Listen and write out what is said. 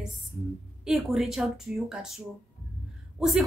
Hii ku reach out to you, Katru. Usiku.